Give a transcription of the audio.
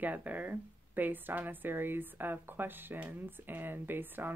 Together based on a series of questions and based on